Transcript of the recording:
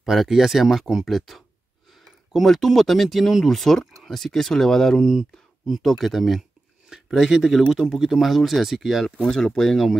Para que ya sea más completo. Como el tumbo también tiene un dulzor, así que eso le va a dar un toque también. Pero hay gente que le gusta un poquito más dulce, así que ya con eso lo pueden aumentar.